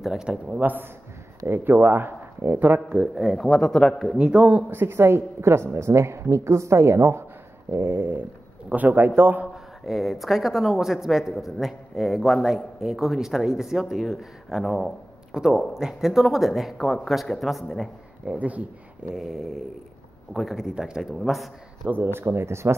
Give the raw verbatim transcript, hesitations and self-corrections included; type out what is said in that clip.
ただきたいと思います。えー、今日は、えー、トラック、えー、小型トラックにトン積載クラスのですね、ミックスタイヤの、えー、ご紹介と、えー、使い方のご説明ということでね、えー、ご案内、えー、こういうふうにしたらいいですよというあのことをね、店頭の方でね、詳しくやってますんでね、えー、ぜひ、えー、お声かけていただきたいと思います。どうぞよろしくお願いいたします。